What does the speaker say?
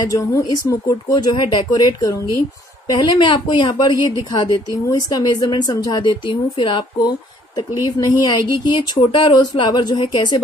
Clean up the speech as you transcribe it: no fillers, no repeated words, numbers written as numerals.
जो हूँ इस मुकुट को जो है डेकोरेट करूंगी। पहले मैं आपको यहाँ पर ये दिखा देती हूँ, इसका मेजरमेंट समझा देती हूँ, फिर आपको तकलीफ नहीं आएगी कि ये छोटा रोज फ्लावर जो है कैसे।